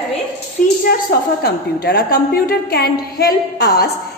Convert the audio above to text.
Features of a computer. A computer can help us.